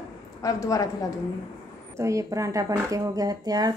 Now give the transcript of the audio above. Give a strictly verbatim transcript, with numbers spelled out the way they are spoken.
और अब दोबारा खिला दूँगी। तो ये परांठा बन के हो गया है तैयार।